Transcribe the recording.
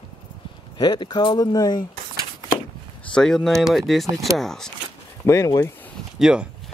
Had to call her name. Say her name like Destiny Childs. But anyway, yeah.